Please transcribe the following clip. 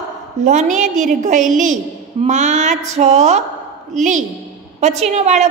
લને દીર્ઘઈ લી, માછલી. પછીનો બાળકો.